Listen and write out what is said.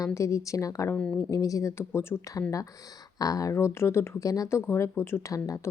নামতে দিচ্ছি না, কারণ মেঝেতে তো প্রচুর ঠান্ডা, আর রৌদ্র তো ঢুকে না, তো ঘরে প্রচুর ঠান্ডা। তো।